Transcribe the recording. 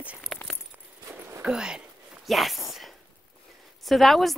Good. Yes. So that was